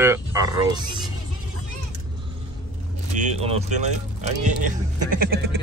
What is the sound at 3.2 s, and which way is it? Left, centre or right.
Speech, centre.